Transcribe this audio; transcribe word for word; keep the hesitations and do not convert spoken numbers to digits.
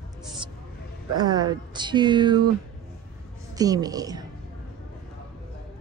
Uh, too themey.